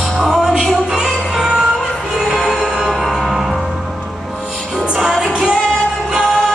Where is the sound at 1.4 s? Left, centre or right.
Right.